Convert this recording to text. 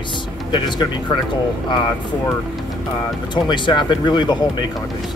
That is going to be critical for the Tonle Sap and really the whole Mekong Basin.